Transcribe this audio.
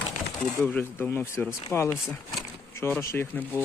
Клуби вже давно всі розпалися. Вчора ще їх не було.